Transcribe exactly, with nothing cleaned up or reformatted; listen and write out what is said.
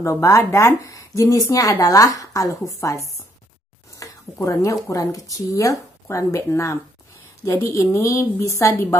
Cordoba dan jenisnya adalah Al-Huffaz. Ukurannya ukuran kecil, ukuran B enam. Jadi ini bisa dibawa.